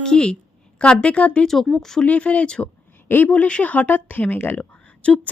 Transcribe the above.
কি কাঁদতে কাঁদতে চোখ মুখ ফুলিয়ে ফেলেছ? এই বলে সে হঠাৎ থেমে গেল। চুপচাপ।